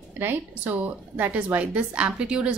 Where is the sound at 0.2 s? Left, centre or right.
Right.